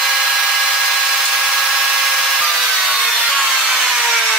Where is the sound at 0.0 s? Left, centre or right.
Centre.